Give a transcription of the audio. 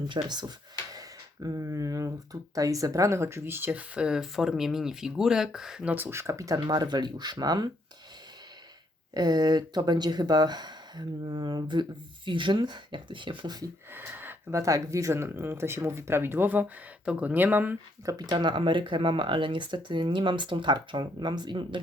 Avengersów tutaj zebranych, oczywiście w formie minifigurek. No cóż, Kapitan Marvel już mam. To będzie chyba Vision, jak to się mówi? Chyba tak, Vision to się mówi prawidłowo. To go nie mam. Kapitana Amerykę mam, ale niestety nie mam z tą tarczą. Mam.